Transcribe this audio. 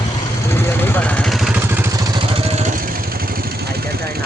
Video નહીં બનાવ્યો, પણ આવી ગયા.